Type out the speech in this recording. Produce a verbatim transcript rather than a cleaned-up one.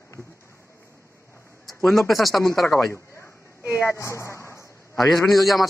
¿Cuándo empezaste a montar a caballo? Eh, a los seis años. ¿Habías venido ya más?